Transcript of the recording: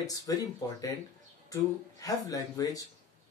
It's very important to have language.